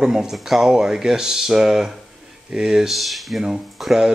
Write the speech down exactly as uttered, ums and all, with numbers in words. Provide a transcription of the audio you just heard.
Of the cow, I guess, uh, is, you know, crud.